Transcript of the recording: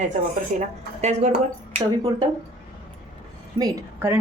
याचा वापर केला. त्याचबरोबर चवीपुरतं मीठ, कारण.